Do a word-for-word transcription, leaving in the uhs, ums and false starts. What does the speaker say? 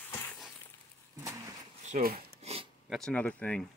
So that's another thing.